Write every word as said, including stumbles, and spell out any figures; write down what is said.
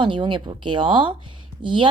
이용해 볼게요. 이.